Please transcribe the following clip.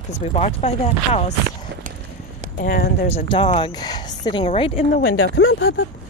Because we walked by that house and there's a dog sitting right in the window. Come on, Pup Pup.